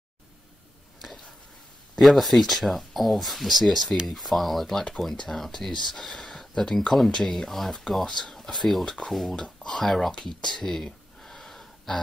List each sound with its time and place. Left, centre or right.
2.0 s speech: centre
3.8 s speech: centre
4.1 s speech: centre
9.6 s a sound: centre
9.8 s speech: centre
10.2 s a sound: centre